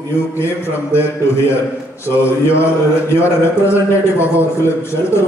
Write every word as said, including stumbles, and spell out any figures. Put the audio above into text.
You came from there to here, so you are you are a representative of our film. Sharath.